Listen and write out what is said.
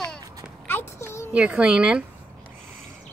I clean. You're cleaning?